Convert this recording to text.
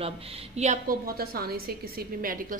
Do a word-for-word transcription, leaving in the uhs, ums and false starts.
ये आपको बहुत आसानी से किसी भी मेडिकल।